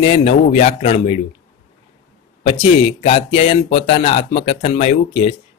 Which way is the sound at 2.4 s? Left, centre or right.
Left.